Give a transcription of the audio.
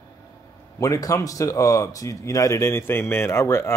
When it comes to United Anything, man, I